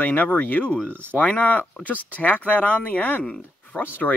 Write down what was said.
they never use. Why not just tack that on the end? Frustrating.